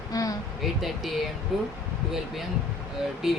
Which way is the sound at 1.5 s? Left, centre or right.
Centre.